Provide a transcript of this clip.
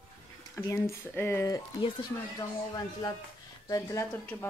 Więc jesteśmy w domu, wentylator trzeba.